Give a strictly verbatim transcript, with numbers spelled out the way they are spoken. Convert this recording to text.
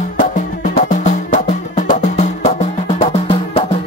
(no speech)